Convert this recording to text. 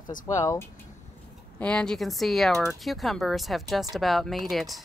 As well. And you can see our cucumbers have just about made it.